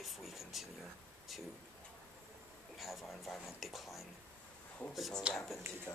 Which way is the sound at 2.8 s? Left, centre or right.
Centre.